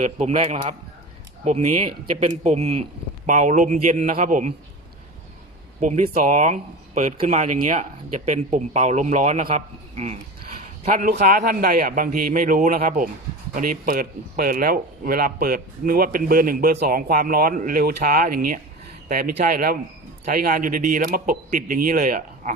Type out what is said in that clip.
ดปุ่มแรกนะครับ ปุ่มนี้จะเป็นปุ่มเป่าลมเย็นนะครับผม ปุ่มที่สองเปิดขึ้นมาอย่างเงี้ย จะเป็นปุ่มเป่าลมร้อนนะครับ ท่านลูกค้าท่านใดอ่ะบางทีไม่รู้นะครับผมวันนี้เปิดแล้วเวลาเปิดนึกว่าเป็นเบอร์1เบอร์2ความร้อนเร็วช้าอย่างเงี้ย แต่ไม่ใช่แล้วใช้งานอยู่ดีๆ แล้วมาปิดอย่างนี้เลยอ่ะ